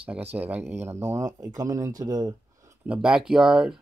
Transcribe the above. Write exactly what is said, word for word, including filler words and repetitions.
Like I said, if I, you know, going up, coming into the, the backyard.